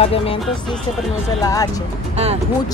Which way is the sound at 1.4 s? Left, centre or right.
Centre.